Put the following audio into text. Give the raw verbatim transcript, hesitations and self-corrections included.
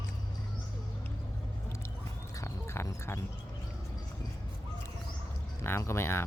คันคันคัน น้ำก็ไม่อาบ